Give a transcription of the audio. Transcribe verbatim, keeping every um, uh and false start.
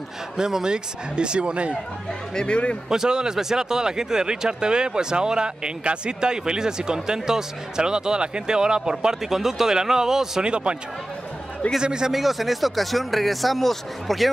Memo Mix y Siboney. Mi, mi Uli. Un saludo en especial a toda la gente de Richard T V, pues ahora en casita y felices y contentos. Saludo a toda la gente ahora por parte y conducto de la nueva voz, Sonido Pancho. Fíjense, mis amigos, en esta ocasión regresamos porque ya